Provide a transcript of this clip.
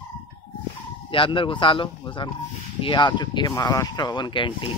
ये अंदर घुसा लो, घुसा लो। ये आ चुकी है महाराष्ट्र भवन कैंटीन।